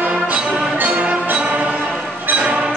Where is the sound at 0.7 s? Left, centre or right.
Right.